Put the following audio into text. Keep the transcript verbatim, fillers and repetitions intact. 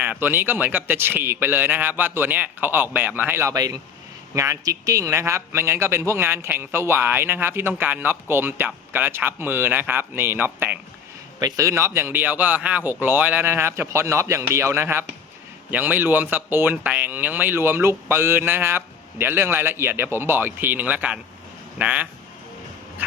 ตัวนี้ก็เหมือนกับจะฉีกไปเลยนะครับ ว่าตัวเนี้ยเขาออกแบบมาให้เราไป งาน jigging นะครับ ไม่งั้นก็เป็นพวกงานแข่งสวายนะครับ ที่ต้องการ knob กลมจับกระชับมือนะครับ นี่ knob แต่ง ไปซื้อ knob อย่างเดียวก็ห้าหกร้อยแล้วนะครับ เฉพาะ knob อย่างเดียวนะครับ ยังไม่รวม spool แต่งยังไม่รวมลูกปืนนะครับ เดี๋ยวเรื่องรายละเอียดเดี๋ยวผมบอกอีกทีหนึ่งแล้วกัน นะ